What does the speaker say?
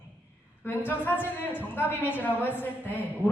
왼쪽 사진을 정답 이미지라고 했을 때.